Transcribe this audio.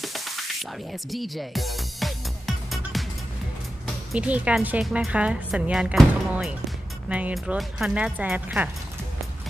Sorry ass DJ. วิธีการเช็คนะคะ สัญญาณการขโมยในรถ Honda Jazz ค่ะ